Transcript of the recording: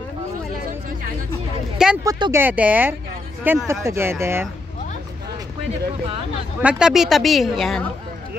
Can put together. Can put together. Magtabi-tabi. Yan.